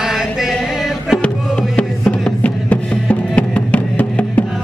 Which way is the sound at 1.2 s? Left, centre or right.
Left.